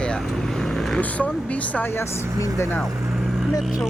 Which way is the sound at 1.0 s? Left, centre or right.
Left.